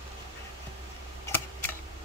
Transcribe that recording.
(no speech)